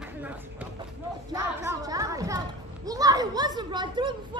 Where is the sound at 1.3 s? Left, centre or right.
Centre.